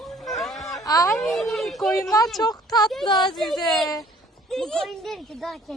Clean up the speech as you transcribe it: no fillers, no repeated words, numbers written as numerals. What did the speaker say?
Ay, koyunlar çok tatlı Azize. Bu koyun değil ki daha.